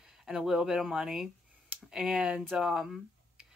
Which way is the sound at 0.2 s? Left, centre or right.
Centre.